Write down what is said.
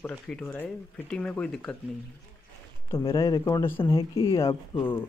पूरा फिट हो रहा है, फिटिंग में कोई दिक्कत नहीं है। तो मेरा ये रिकमेंडेशन है कि आप।